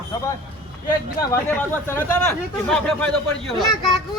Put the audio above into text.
શાબાશ. એક બીજા વાદે વાદમાં ચડાતા ને એમાં આપણે ફાયદો પડી ગયો. કાકુ.